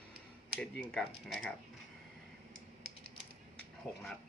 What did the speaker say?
Test ยิงกันนะครับ6นัด